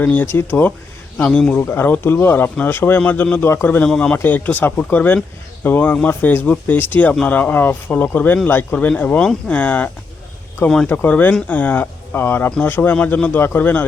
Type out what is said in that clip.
নিয়েছি। তো আমি মুরগ আরও তুলবো। আর আপনারা সবাই আমার জন্য দোয়া করবেন এবং আমাকে একটু সাপোর্ট করবেন এবং আমার ফেসবুক পেজটি আপনারা ফলো করবেন, লাইক করবেন এবং কমেন্টও করবেন। আর আপনারা সবাই আমার জন্য দোয়া করবেন। আর।